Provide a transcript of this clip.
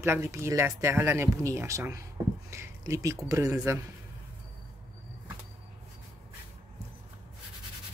Plac lipiile astea la nebunie, așa. Lipii cu brânză.